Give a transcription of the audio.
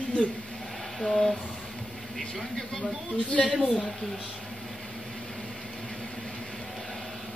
Nö. Doch. Die Flanke kommt gut. Ich will ja Emo. Sag ich.